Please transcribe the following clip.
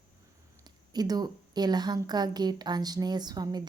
ಇದು ಯಲಹಂಕ ಗೇಟ್ ಆಂಜನೇಯ ಸ್ವಾಮಿ.